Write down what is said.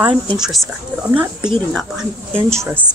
I'm introspective. I'm not beating up. I'm introspective.